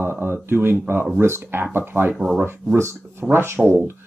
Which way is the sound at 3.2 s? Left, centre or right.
Centre.